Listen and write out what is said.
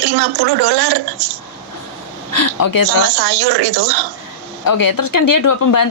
50 dolar. Sama Oke, terus? Sayur itu. Oke, terus kan dia dua pembantu.